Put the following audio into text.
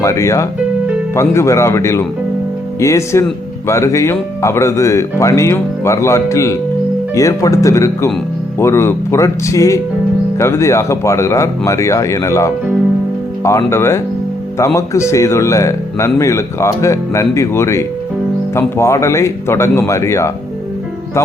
மரியா பங்கு பெறாவிடிலும் இயேசுவின் வருகையும் அவரது பணியும் வரலாற்றில் ஏற்படுத்தவிருக்கும் ஒரு புரட்சியை கவிதையாக பாடுகிறார் மரியா எனலாம். ஆண்டவர் தமக்கு செய்துள்ள நன்மைகளுக்காக நன்றி கூறி தம் பாடலை தொடங்கும் மரியா.